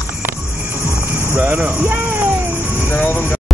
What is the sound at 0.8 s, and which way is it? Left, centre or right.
Music, right.